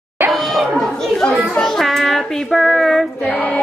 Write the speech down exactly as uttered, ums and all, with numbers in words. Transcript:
Happy birthday.